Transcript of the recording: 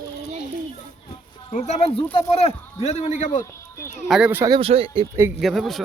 তারপর জুতা পরে ধুয়ে দিবেন কাপড়। আগে বসো, আগে বসো, এই গ্যাপে বসো।